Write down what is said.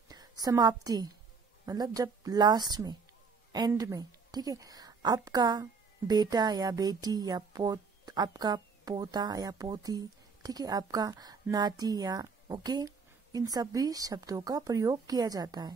समाप्ति मतलब जब लास्ट में, एंड में, ठीक है, आपका बेटा या बेटी या आपका पोता या पोती, ठीक है, आपका नाती या, ओके, इन सभी शब्दों का प्रयोग किया जाता है।